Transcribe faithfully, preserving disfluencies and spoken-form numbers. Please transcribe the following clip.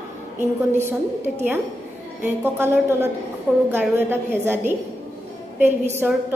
In condition, তেতিয়া কঁকালৰ তলত সৰু গাৰু এটা ভেজা দি পেলভিছৰ।